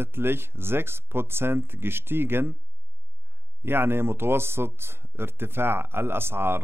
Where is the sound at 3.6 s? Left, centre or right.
Right.